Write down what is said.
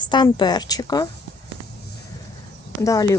Стан перчика. Далі.